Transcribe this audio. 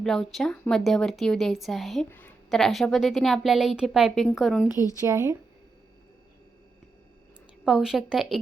ब्लाऊजच्या मध्यावरती येऊ द्यायचं आहे. तर अशा पद्धतीने आपल्याला इथे पायपिंग करून घ्यायची आहे. पाहू शकता.